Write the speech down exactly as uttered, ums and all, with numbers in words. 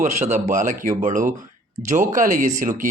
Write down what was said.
ವರ್ಷದ ಬಾಲಕಿಯೊಬ್ಬಳು ಜೋಕಾಲಿಗೆ ಸಿಲುಕಿ.